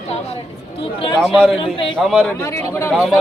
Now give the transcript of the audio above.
Kamareddy.